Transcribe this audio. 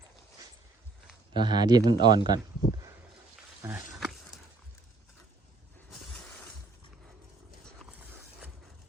เดี๋ยวหาดินอ่อนๆก่อน